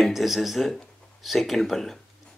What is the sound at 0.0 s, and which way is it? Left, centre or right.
Speech, centre.